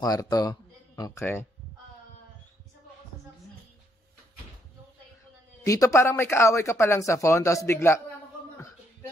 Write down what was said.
Kwarto. Okay. Tito, parang may kaaway ka pa lang sa phone, tapos bigla.